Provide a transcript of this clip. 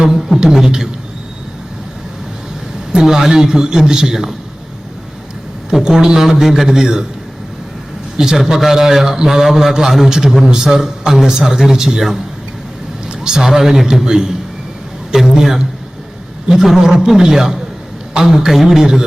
കുട്ടി മരിക്കും. നിങ്ങൾ ആലോചിക്കൂ, എന്ത് ചെയ്യണം? പൊക്കോളുന്നാണ് അദ്ദേഹം കരുതിയത്. ഈ ചെറുപ്പക്കാരായ മാതാപിതാക്കൾ ആലോചിച്ചിട്ട് പറഞ്ഞു, സർ, അങ്ങ് സർജറി ചെയ്യണം. സാറാകെ ഞെട്ടിപ്പോയി. എങ്ങനെയാ? എനിക്കൊരു ഉറപ്പുമില്ല, അങ്ങ് കൈവിടരുത്.